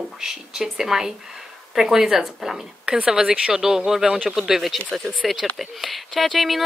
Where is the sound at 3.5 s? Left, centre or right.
Centre.